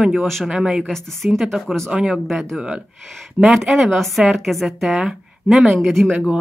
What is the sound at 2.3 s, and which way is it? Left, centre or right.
Speech, centre.